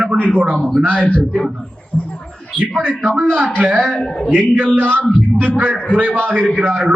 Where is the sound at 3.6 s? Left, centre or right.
Right.